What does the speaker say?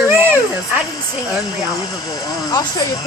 I didn't sing it. Unbelievable arms. I'll show you.